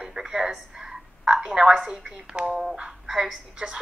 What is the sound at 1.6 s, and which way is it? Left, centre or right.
Speech, right.